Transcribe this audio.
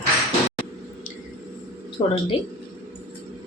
చూడండి.